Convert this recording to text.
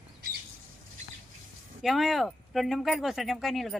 ఏమయ్యో, 2 నిమ్మకాయలు కోస్తారు, నిమ్మకాయ నీళ్ళు.